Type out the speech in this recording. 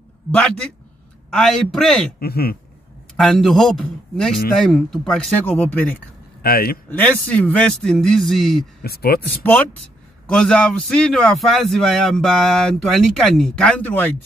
But I pray and hope next time tupakiseko vopereka. Ayi. Let's invest in this sport. Sport, because I've seen vafanzi vayamba ntwanikani countrywide.